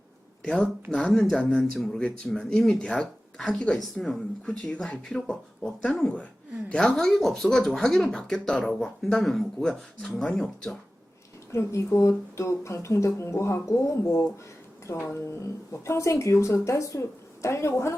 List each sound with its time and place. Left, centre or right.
0.4 s speech: centre
4.4 s speech: centre
11.5 s speech: left